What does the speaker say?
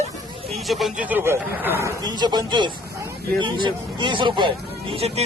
325 रुपये, 325, 330 रुपये, 330.